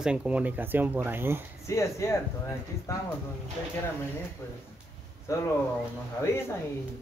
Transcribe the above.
En comunicación por ahí. Sí, es cierto, aquí estamos, donde ustedes quieran venir, pues solo nos avisan y.